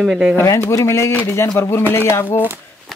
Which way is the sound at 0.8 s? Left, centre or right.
Left.